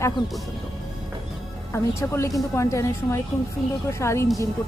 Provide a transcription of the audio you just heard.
এখন পর্যন্ত। আমি ইচ্ছা করলে কিন্তু কোয়ারেন্টাইনের সময় খুব সুন্দর করে সারাদিন জিম করতে।